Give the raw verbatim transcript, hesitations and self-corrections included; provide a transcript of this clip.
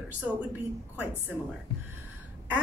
So it would be quite similar.